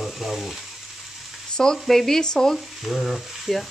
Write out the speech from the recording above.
Salt, baby, salt. Yeah. Yeah.